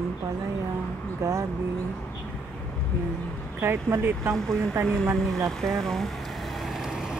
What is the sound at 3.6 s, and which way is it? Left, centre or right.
Speech, right.